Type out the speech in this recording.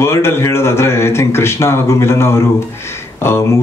Word ಅಲ್ಲಿ ಹೇಳೋದಾದ್ರೆ, I think Krishna ಹಾಗೂ ಮಿಲನ ಅವರು.